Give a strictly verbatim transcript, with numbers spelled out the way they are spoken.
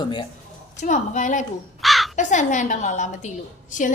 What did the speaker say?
မေက ကျမမကိုင်လိုက်ဘူး။ပိုက်ဆံလှမ်းတောင်းလာလားမသိလို့ရှင်။